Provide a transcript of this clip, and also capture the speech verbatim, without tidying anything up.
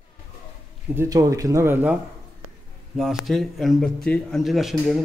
ഇത് ചോദിക്കുന്ന വില ലാസ്റ്റ് എൺപത്തി അഞ്ച് ലക്ഷം രൂപയാണ്.